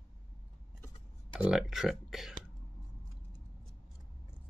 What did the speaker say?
Electric.